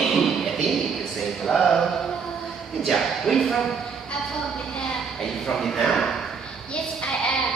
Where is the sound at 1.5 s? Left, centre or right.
Centre.